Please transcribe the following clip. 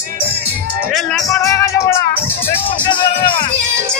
এ লেকড় হয়ে গেছে বড়া।